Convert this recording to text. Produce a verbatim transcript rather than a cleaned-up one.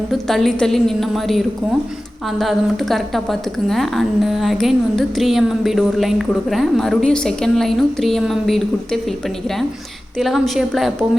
தள்ளி தள்ளி நின்ன மாதிரி இருக்கும். அந்த அதை மட்டும் கரெக்டாக பார்த்துக்குங்க. அண்ட் அகைன் வந்து த்ரீ எம்எம் பீடு ஒரு லைன் கொடுக்குறேன். மறுபடியும் செகண்ட் லைனும் த்ரீ எம்எம் பீடு கொடுத்தே ஃபில் பண்ணிக்கிறேன். திலகம் ஷேப்பில் எப்போவுமே.